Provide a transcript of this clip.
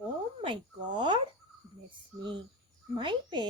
Oh my God bless me. My.